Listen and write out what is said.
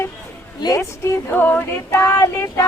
লেজটি ধরে তালে।